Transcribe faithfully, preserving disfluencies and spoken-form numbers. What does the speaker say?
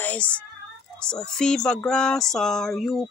Guys, so fever grass, or you